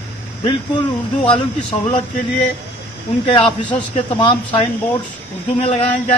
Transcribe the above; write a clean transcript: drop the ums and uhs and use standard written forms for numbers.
बिल्कुल उर्दू वालों की सहूलत के लिए उनके ऑफिसर्स के तमाम साइन बोर्ड्स उर्दू में लगाए जाएँ।